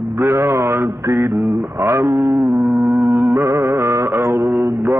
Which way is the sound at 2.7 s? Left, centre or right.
Right.